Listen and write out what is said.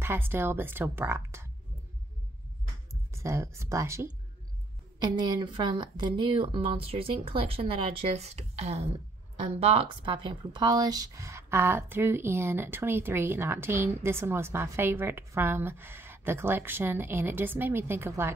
Pastel, but still bright. So splashy. And then from the new Monsters Inc. collection that I just unboxed by Pampered Polish, I threw in 2319. This one was my favorite from the collection, and it just made me think of like